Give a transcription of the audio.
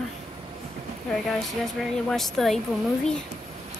Alright guys, you guys ready to watch the evil movie?